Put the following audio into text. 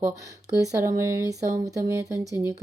그 사람을 해서 무덤에 던지니.